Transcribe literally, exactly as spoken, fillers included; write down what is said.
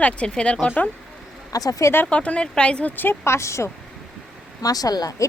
রাখছেন feather cotton? আচ্ছা, feather কটনের প্রাইস হচ্ছে পাঁচশো। মাশাল্লাহ।